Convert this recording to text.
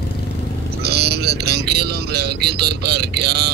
No, hombre, tranquilo, hombre, aquí estoy parqueado.